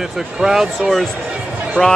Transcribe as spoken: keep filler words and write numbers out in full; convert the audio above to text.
It's a crowdsourced project.